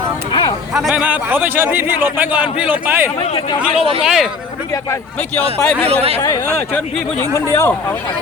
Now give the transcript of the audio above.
ไม่มาขอไปเชิญพี่พี่หลบไปก่อนพี่หลบไปพี่หลบออกไป ไม่เกี่ยวไปพี่หลบออกไปเออเชิญพี่ผู้หญิงคนเดียว